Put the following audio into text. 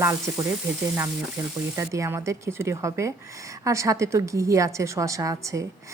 লালচে করে ভেজে নামিয়ে ফেলবো। এটা দিয়ে আমাদের খিচুড়ি হবে। আর সাথে তো ঘি আছে, শসা আছে।